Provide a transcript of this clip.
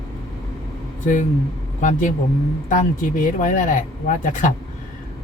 ซึ่งความจริงผมตั้ง GPS ไว้แล้วแหละ ว่าจะขับ